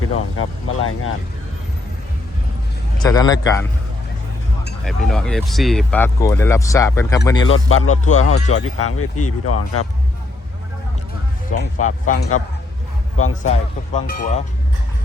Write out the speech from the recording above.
พี่น้องครับมารายงาน สถานการณ์ ให้พี่น้อง FC ปาโกได้รับทราบกันครับเมื่อนี้รถบัสรถทัวร์เฮาจอดอยู่ข้างเวทีพี่น้องครับ สองฝากฟังครับ ฟังซ้ายกับฟังขวา